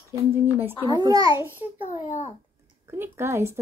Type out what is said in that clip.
귀염둥이 맛있게 먹고. 아니야, 에스더야. 그니까 에스더.